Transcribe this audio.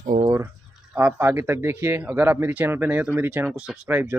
और आप आगे तक देखिए। अगर आप मेरी चैनल पे नए हो तो मेरी चैनल को सब्सक्राइब जरूर।